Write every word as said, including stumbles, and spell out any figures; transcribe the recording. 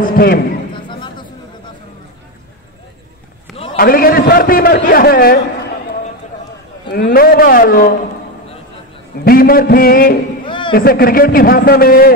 Team. अगली गेंद इस पर बीमर किया है, नो बॉल। बीमर थी, इसे क्रिकेट की भाषा में।